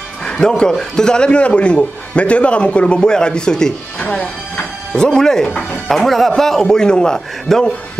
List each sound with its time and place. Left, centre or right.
0.4 s a man's voice: centre
4.9 s a man's voice: centre